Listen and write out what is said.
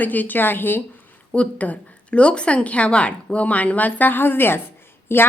गरजेचे आहे? उत्तर, लोकसंख्या वाढ व मानवाचा हव्यास. या.